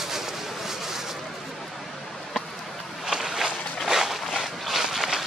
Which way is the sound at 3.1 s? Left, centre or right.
Centre.